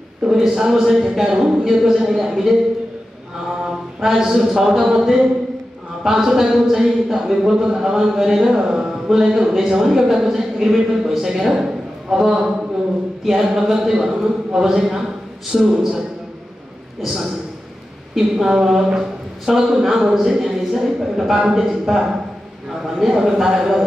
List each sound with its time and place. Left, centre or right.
0.3 s speech: centre
4.0 s speech: centre
17.0 s speech: centre